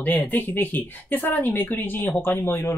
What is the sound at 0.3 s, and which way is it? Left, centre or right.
Speech, left.